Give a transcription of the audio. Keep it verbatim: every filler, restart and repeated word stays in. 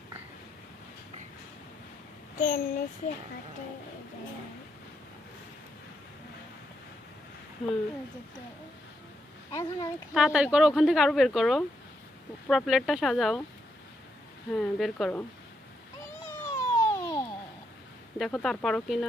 তেল নিয়েছি হাতে। হুম। ওই যে তেল। এখন আমি খাই। তাড়াতাড়ি করো, ওখান থেকে আরো বের করো, পুরো প্লেটটা সাজাও। হ্যাঁ, বের করো, দেখো তার পারো কিনা।